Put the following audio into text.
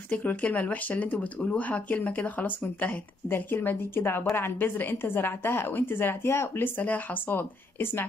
افتكروا الكلمة الوحشة اللي انتوا بتقولوها كلمة كده خلاص وانتهت، ده الكلمة دي كده عبارة عن بذرة انت زرعتها أو انت زرعتيها ولسه لها حصاد. اسمع.